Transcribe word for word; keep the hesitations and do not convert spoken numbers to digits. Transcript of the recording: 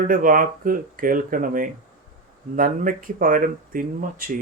വാക്ക് കേൾക്കണമേ. നന്മയ്ക്ക് പകരം തിന്മ ചെയ്യ.